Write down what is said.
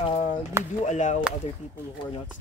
We do allow other people who are not